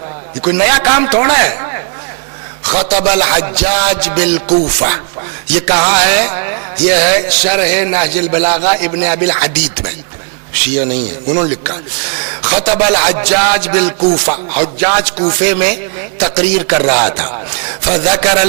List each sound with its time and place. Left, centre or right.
0.4 s a man's voice: centre